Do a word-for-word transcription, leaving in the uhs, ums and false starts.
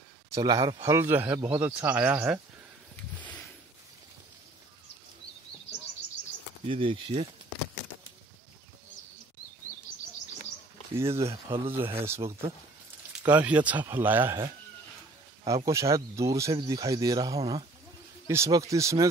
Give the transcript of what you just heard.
चला है और फल जो है बहुत अच्छा आया है। ये देखिए, ये जो है फल जो है इस वक्त काफ़ी अच्छा फल आया है। आपको शायद दूर से भी दिखाई दे रहा हो ना। इस वक्त इसमें।